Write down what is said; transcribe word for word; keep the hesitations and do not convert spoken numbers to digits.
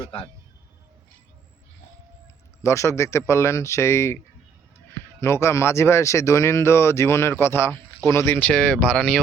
দর্শক দেখতে পারলেন সেই নৌকার মাঝি ভাইয়ের সেই দৈনন্দিন জীবনের কথা। কোনোদিন সে ভাড়া নিয়েও।